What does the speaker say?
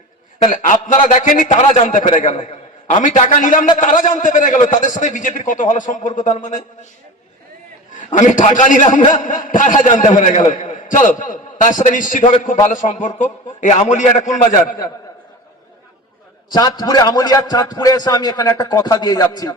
তাহলে আপনারা দেখেননি, তারা জানতে পেরে গেল। আমি টাকা নিলাম না, তারা জানতে পেরে গেল। তাদের সাথে বিজেপির কত ভালো সম্পর্ক, তার মানে আমি টাকা নিলাম না, তারা জানতে পেরে গেল। চলো, তার সাথে নিশ্চিত হবে খুব ভালো সম্পর্ক। এই আমুলিয়াটা কোন বাজার? চাঁদপুরে। আমুলিয়া চাঁদপুরে এসে আমি এখানে একটা কথা দিয়ে যাচ্ছি।